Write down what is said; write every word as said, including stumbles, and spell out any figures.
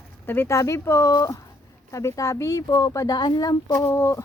Tabi-tabi po. Tabi-tabi po. Padaan lang po.